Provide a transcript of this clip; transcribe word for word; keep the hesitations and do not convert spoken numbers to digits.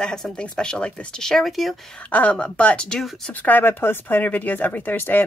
I have something special like this to share with you. Um, but do subscribe. I post planner videos every Thursday.